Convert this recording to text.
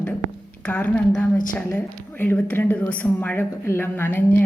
കാരണം എന്താണെന്ന് വെച്ചാൽ 72 ദിവസം മഴ എല്ലാം നനഞ്ഞ്.